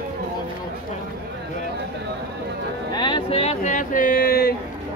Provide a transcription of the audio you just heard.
ऐसे ऐसे ऐसे।